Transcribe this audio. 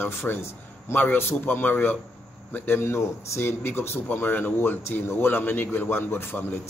And friends. Mario, Super Mario, make them know. Saying big up Super Mario and the whole team, the whole of my Negril One Blood family.